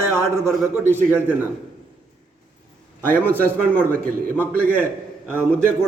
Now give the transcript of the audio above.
Order ಬರಬೇಕು, DCಗೆ ಹೇಳ್ತೇನೆ ನಾನು. ಆ ಎಮ್ಮನ್ ಸಸ್ಪೆಂಡ್ ಮಾಡ್ಬೇಕು. ಇಲ್ಲಿ ಈ ಮಕ್ಕಳಿಗೆ ಮುದ್ದೆ.